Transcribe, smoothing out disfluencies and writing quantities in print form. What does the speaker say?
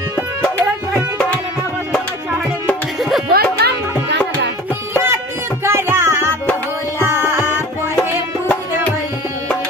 बोल कम गाना गा। नियत खराब होला बहे पुरवैया।